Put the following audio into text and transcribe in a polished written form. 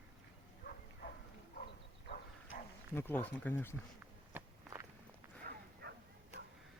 Ну класно, конечно.